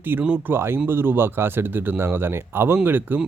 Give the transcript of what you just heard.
250 ரூபாய் காசு எடுத்துகிட்டு இருந்தாங்க தானே, அவங்களுக்கும்.